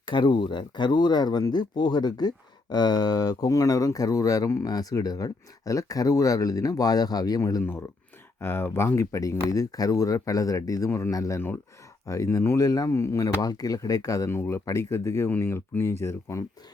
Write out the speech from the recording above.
கருவூரார். கருவூரார் வந்து போகருக்கு கொங்கணரும் கருவூராரும் சீடர்கள். அதில் கருவூரார் எழுதின வாதகாவியம் 700 வாங்கி படிங்க. இது கருவூரார் பலதிரட்டு, இதுவும் ஒரு நல்ல நூல். இந்த நூலெல்லாம் உங்கள் வாழ்க்கையில் கிடைக்காத நூல்களை படிக்கிறதுக்கே நீங்கள் புண்ணியம் செய்திருக்கணும்.